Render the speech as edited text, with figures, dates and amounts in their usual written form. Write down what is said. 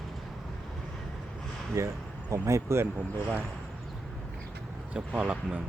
เยอะผมให้เพื่อนผมไปไหว้ เจ้าพ่อหลักเมือง